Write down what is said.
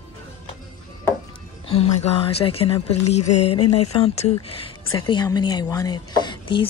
Oh my gosh, I cannot believe it. And I found two, exactly how many I wanted. These.